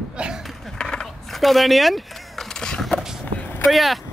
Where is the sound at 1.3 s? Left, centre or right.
Centre.